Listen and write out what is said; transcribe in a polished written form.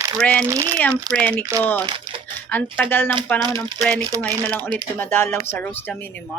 Frenny, ang Frenny ko. Ang tagal ng panahon ng Frenny ko, ngayon na lang ulit dumadalaw sa Rose Mini.